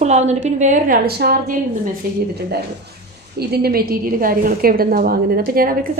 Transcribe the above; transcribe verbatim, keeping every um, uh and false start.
ആവുന്നുണ്ട്. പിന്നെ വേറൊരാൾ ഷാർജയിൽ നിന്ന് മെസ്സേജ് ചെയ്തിട്ടുണ്ടായിരുന്നു, ഇതിന്റെ മെറ്റീരിയൽ കാര്യങ്ങളൊക്കെ എവിടെ നിന്നാണ് വാങ്ങുന്നത്. അപ്പോൾ ഞാൻ അവർക്ക്.